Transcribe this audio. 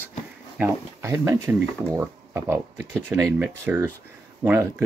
Now, I had mentioned before about the KitchenAid mixers. One of the good